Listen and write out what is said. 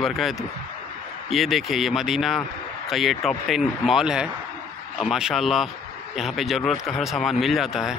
बरकातहू। ये देखिए, ये मदीना का ये टॉप 10 मॉल है और माशाअल्लाह यहाँ पे ज़रूरत का हर सामान मिल जाता है।